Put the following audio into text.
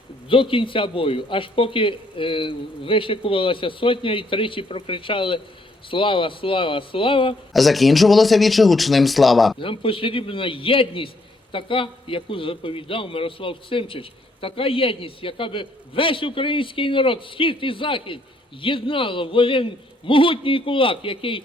До кінця бою, аж поки вишикувалася сотня і тричі прокричали: "Слава, слава, слава!" Закінчувалося віче гучним "Слава". Нам потрібна єдність, така, яку заповідав Мирослав Симчич, така єдність, яка би весь український народ, схід і захід, єднала в один могутній кулак, який